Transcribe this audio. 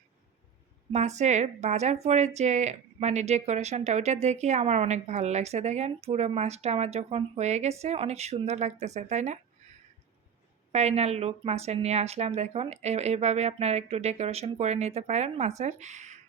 মাছের বাজার পরে যে মানে ডেকোরেশনটা, ওইটা দেখে আমার অনেক ভালো লাগছে। দেখেন পুরো মাছটা আমার যখন হয়ে গেছে অনেক সুন্দর লাগতেছে, তাই না? ফাইনাল লুক মাছের নিয়ে আসলাম। দেখুন এভাবে আপনারা একটু ডেকোরেশন করে নিতে পারেন মাছের।